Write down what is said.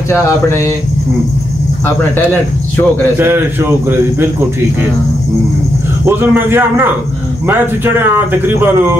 بچہ اپݨا ٹیلنٹ شو کرے۔ ٹیلنٹ شو کرے، بالکل ٹھیک ہے۔ ہاں۔ اس دن میں ڳیا ہم نا، میں اتھوں چڑھیا تقریباً